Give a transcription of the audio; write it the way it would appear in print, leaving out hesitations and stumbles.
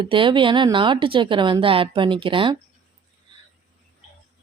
தேவையான நாட்டு சர்க்கரை வந்து ஆட் பண்ணிக்கிறேன்.